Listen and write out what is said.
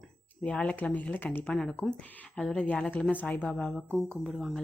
வியாழக்கிழமைகளில் கண்டிப்பாக நடக்கும். அதோட வியாழக்கிழமை சாய்பாபாவுக்கும் கும்பிடுவாங்க.